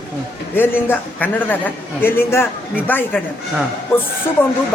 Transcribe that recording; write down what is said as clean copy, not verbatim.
ಏ ಲಿಂಗ, ಕನ್ನಡದಾಗ ಏ ಲಿಂಗ, ನೀ ಬಾ ಈ ಕಡೆ. ಹೊಸ್ಸು ಬಂದು.